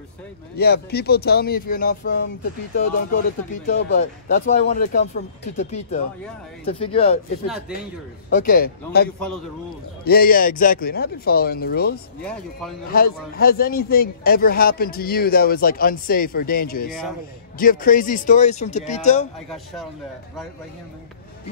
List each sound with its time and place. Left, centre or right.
0.6 s a man's voice: left
7.4 s speech: centre
8.3 s a man's voice: left
12.2 s speech: centre
12.8 s a man's voice: left
19.5 s speech: centre